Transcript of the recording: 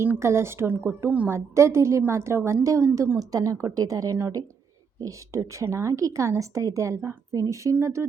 Green colour stone ಕೊಟ್ಟು ಮಧ್ಯದಲ್ಲಿ ಮಾತ್ರ ಒಂದೇ ಒಂದು ಮುತ್ತನ್ನು ಕೊಟ್ಟಿದ್ದಾರೆ ನೋಡಿ. ಎಷ್ಟು ಚೆನ್ನಾಗಿ ಕಾಣಿಸ್ತಾ ಇದೆ ಅಲ್ವಾ? ಫಿನಿಶಿಂಗ್ ಅಂತೂ.